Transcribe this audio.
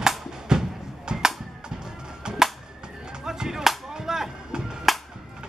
What you doing, Paula?